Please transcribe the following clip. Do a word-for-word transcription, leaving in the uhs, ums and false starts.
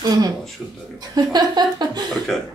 Mm-hmm. I should do. Okay.